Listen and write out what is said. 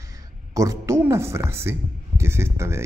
Cortó una frase, que es esta de ahí.